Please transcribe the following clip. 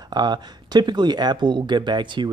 Typically, Apple will get back to you.